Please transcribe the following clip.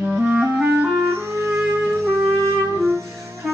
(no speech)